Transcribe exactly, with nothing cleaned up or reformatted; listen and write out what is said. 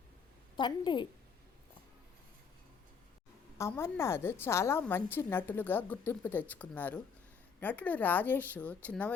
తండ్రి అమర్నాథ్ చాలా మంచి నటులుగా గుర్తింపు తెచ్చుకున్నారు. నటుడు రాజేష్ చిన్న.